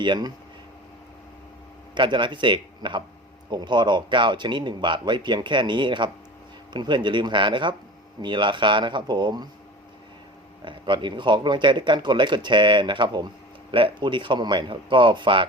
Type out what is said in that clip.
รียญ กาญจนาภิเษกนะครับองค์พ่อรอ9ชนิด1 บาทไว้เพียงแค่นี้นะครับ เพื่อนๆอย่าลืมหานะครับ มีราคานะครับผม ก่อนอื่นก็ขอกำลังใจด้วยการกดไลค์กดแชร์นะครับผมและผู้ที่เข้ามาใหม่นะครับก็ฝาก